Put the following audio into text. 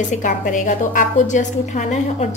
से काम करेगा। तो आपको जस्ट उठाना है और।